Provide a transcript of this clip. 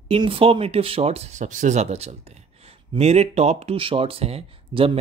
Informative shorts सबसे ज़्यादा चलते हैं। मेरे टॉप 2 शॉर्ट्स हैं जब।